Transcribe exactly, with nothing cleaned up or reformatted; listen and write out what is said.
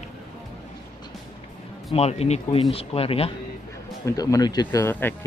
Mall ini Queen Square ya, untuk menuju ke.